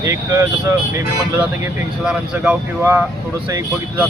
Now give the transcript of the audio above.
एक जसं नेहमी म्हटलं जातं की पेन्शनरांचं गाव किंवा थोडंसं एक बघितलं जातं.